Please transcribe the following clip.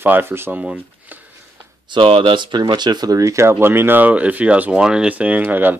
5 for someone. So that's pretty much it for the recap. Let me know if you guys want anything. I got a